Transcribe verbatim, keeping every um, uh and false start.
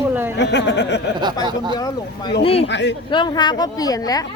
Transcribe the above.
เลยนะคะ ไปคนเดียวแล้วหลงไหม นี่รองเท้าก็เปลี่ยนแล้ว